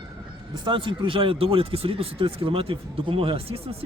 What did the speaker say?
Дистанцію він проїжджає доволі таки солідно, 130 км допомоги assistance.